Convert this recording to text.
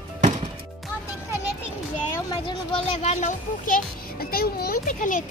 Ó, tem caneta em gel, mas eu não vou levar não, porque eu tenho muita caneta.